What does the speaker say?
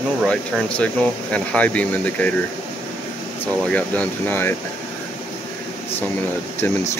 Right turn signal and high beam indicator. That's all I got done tonight. So I'm gonna demonstrate.